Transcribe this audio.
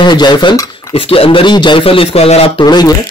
है जायफल, इसके अंदर ही जायफल, इसको अगर आप तोड़ेंगे।